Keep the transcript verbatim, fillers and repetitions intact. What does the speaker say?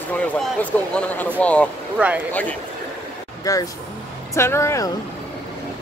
It was like, let's go run around the wall. Right. Fuck it. Gershwin, turn around.